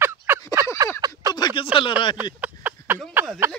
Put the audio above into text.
ته پکې څه لرالې؟ کوم.